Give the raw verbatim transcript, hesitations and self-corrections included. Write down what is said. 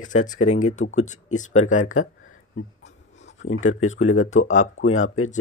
Search करेंगे तो कुछ इस प्रकार का इंटरफेस खुलेगा। तो आपको यहाँ पे।